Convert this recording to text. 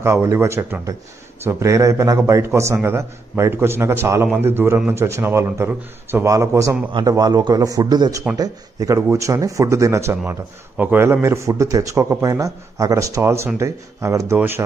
ఆ ఒలివ చెట్టు ఉంటాయి. సో ప్రేయర్ అయిపోయినాక బయటకు వస్తాం కదా, బయటకు వచ్చినాక చాలా మంది దూరం నుంచి వచ్చిన వాళ్ళు ఉంటారు. సో వాళ్ళ కోసం అంటే వాళ్ళు ఒకవేళ ఫుడ్ తెచ్చుకుంటే ఇక్కడ కూర్చొని ఫుడ్ తినొచ్చు అనమాట. ఒకవేళ మీరు ఫుడ్ తెచ్చుకోకపోయినా అక్కడ స్టాల్స్ ఉంటాయి, అక్కడ దోశ,